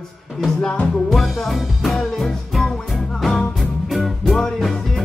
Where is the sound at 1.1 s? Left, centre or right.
Centre.